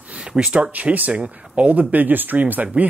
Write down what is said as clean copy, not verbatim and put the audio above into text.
We start chasing all the biggest dreams that we